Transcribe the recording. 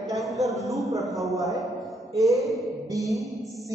Rectangular loop रखा हुआ है ABC।